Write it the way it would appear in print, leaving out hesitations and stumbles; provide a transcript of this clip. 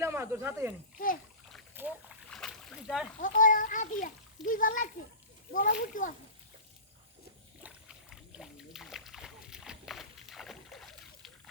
মাছ ধরছে হাতে জানি। ও ও, আদিয়া দুইবার লাগছে, বড় গুটি আছে।